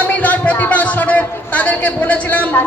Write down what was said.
আমি তার প্রতিবাদ স্বরূপ তাদেরকে বলেছিলাম।